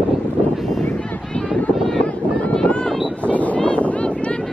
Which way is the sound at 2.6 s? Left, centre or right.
Left.